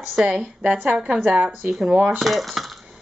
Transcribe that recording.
Say, that's how it comes out, so you can wash it.